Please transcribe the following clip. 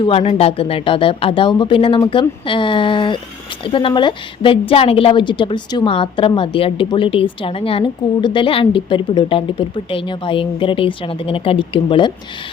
ആണ് ഉണ്ടാക്കുന്നത് കേട്ടോ. അതാവുമ്പോൾ പിന്നെ നമുക്ക് ഇപ്പം നമ്മൾ വെജാണെങ്കിൽ ആ വെജിറ്റബിൾ സ്റ്റൂ മാത്രം മതി, അടിപൊളി ടേസ്റ്റാണ്. ഞാൻ കൂടുതൽ അണ്ടിപ്പരിപ്പ് ഇടും കേട്ടോ. അണ്ടിപ്പരിപ്പ് ഇട്ട് കഴിഞ്ഞാൽ ഭയങ്കര ടേസ്റ്റാണ് അതിങ്ങനെ കടിക്കുമ്പോൾ.